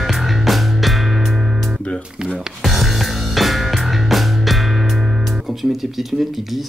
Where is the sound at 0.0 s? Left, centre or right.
Centre.